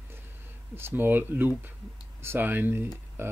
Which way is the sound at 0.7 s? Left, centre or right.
Right.